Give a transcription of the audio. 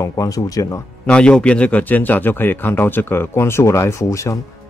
光速剑了。那右边这个肩甲就可以看到这个光速来福枪。